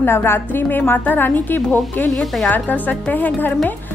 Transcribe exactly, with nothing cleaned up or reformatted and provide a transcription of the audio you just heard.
नवरात्रि में माता रानी के भोग के लिए तैयार कर सकते हैं घर में।